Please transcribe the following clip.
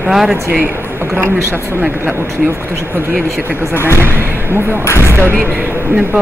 Bardziej ogromny szacunek dla uczniów, którzy podjęli się tego zadania. Mówią o historii, bo